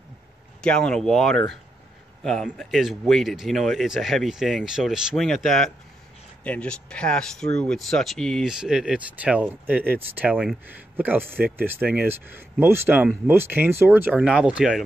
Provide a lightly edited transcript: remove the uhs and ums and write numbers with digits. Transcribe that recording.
Gallon of water is weighted, you know, it's a heavy thing. So to swing at that and just pass through with such ease, it's telling. Look how thick this thing is. Most cane swords are novelty items.